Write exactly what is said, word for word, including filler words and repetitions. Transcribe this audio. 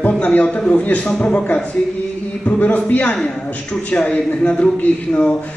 Pod namiotem również są prowokacje i, i próby rozbijania, szczucia jednych na drugich. No.